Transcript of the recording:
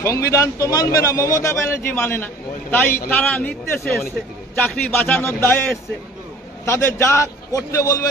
সংবিধান তো মানবে না, মমতা ব্যানার্জি মানে না, তাই তারা নির্দেশে এসছে, চাকরি বাঁচানোর দায়ে এসছে। তাদের যা করতে বলবে।